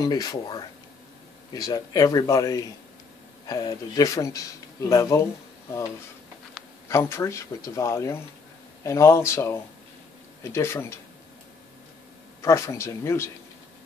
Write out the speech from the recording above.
Before is that everybody had a different level of comfort with the volume and also a different preference in music.